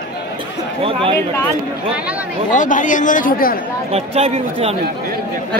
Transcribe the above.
बहुत भारी, बहुत भारी जानवर है छोटे वाला। बच्चा है फिर उसके सामने।